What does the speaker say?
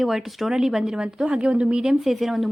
White ಸ್ಟೋನಲ್ಲಿ ಬಂದಿರುವಂಥದ್ದು. ಹಾಗೆ ಒಂದು ಮೀಡಿಯಂ ಸೈಜಿನ ಒಂದು.